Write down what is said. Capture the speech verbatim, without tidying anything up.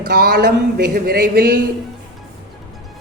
காலம் வெகு விரைவில்.